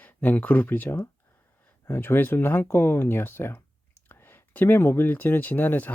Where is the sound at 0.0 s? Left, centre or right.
Left.